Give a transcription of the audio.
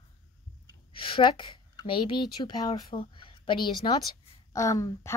Shrek may be too powerful, but he is not.